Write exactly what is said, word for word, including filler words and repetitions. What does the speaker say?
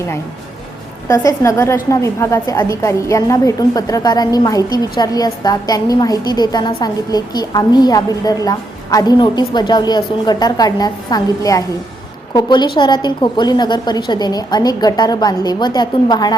नाही. तसेच नगररचना विभागाचे अधिकारी यांना भेटून पत्रकारांनी माहिती विचारली असता त्यांनी माहिती देताना सांगितले की आम्ही ह्या बिल्डरला आधी नोटीस बजावली असून गटार काढण्यास सांगितले आहे. खोपोली शहरातील खोपोली नगर परिषदेने अनेक गटारं बांधले व त्यातून वाहणारा.